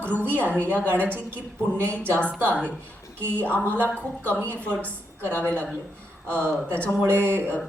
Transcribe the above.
ग्रुवी आहे या गाण्याची, इतकी पुण्याई जास्त आहे की आम्हाला खूप कमी एफर्ट्स करावे लागले. त्याच्यामुळे.